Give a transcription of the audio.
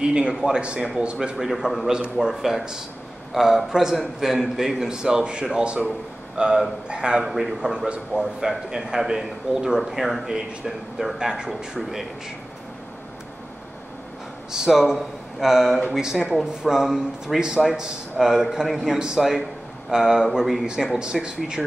Eating aquatic samples with radiocarbon reservoir effects present, then they themselves should also have a radiocarbon reservoir effect and have an older apparent age than their actual true age. So we sampled from three sites, the Cunningham site, where we sampled six features.